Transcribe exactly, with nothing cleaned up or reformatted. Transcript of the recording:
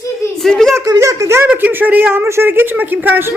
Siz bir dakika, bir dakika, gel bakayım şöyle Yağmur, şöyle geçin bakayım karşıma.